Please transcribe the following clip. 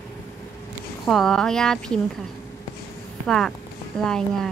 ขออนุญาตพิมพ์ค่ะ ฝากรายงาน